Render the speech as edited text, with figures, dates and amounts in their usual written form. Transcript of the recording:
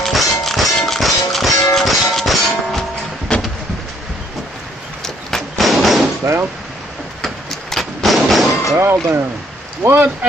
Down. All down. 1